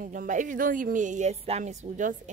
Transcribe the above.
Number. If you don't give me a yes, that means we'll just